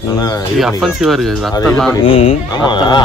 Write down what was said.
அஃபென்சிவா இருக்கு ரத்தம். ஆமா.